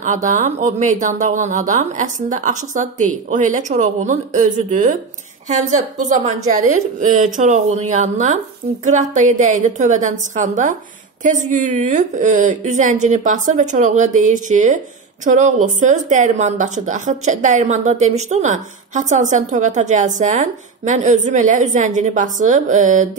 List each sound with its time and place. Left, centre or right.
0.0 s a woman's voice: right